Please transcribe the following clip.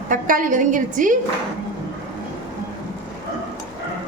தக்காளி வதங்கிருச்சு.